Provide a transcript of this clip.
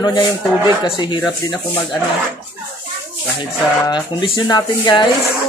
Niya yung tubig kasi hirap din ako mag ano. Dahil sa kondisyon natin, guys.